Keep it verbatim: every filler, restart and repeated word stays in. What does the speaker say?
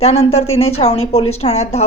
त्यानंतर तिने छावणी पोलीस ठाण्यात धाव.